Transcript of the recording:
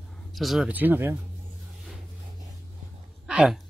Så sidder Bettina der. Hej. Ja.